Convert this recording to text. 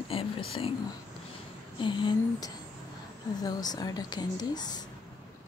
Everything. And those are the candies.